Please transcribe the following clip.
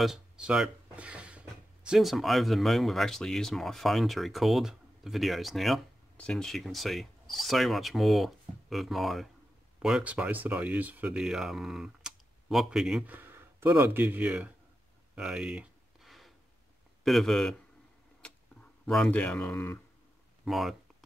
So, since I'm over the moon with actually using my phone to record the videos now, since you can see so much more of my workspace that I use for the lockpicking, thought I'd give you a bit of a rundown on my